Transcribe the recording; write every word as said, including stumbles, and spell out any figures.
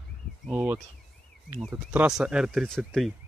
Вот. Вот это трасса эр тридцать три.